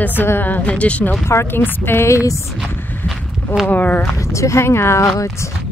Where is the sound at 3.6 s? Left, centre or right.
Left.